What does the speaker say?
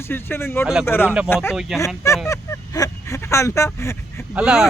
ശിഷ്യൻ ഇങ്ങോട്ടും തരാം. അല്ല, ഗുരുവിന്റെ മുഖത്ത് നോക്കി അങ്ങനത്തെ. അല്ല. അല്ല.